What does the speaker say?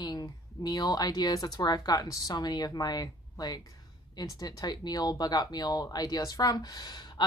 Meal ideas. That's where I've gotten so many of my like instant type meal, bug out meal ideas from.